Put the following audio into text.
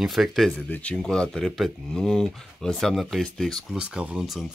Infecteze. Deci, încă o dată, repet, nu înseamnă că este exclus ca vreun.